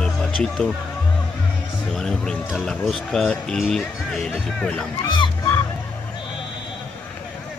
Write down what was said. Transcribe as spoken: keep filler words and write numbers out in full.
De Pachito. Se van a enfrentar La Rosca y el equipo de Lambis.